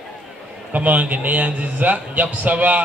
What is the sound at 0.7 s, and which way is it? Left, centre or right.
A man's voice, right.